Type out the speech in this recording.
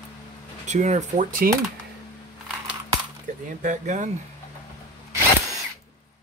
214. Got the impact gun.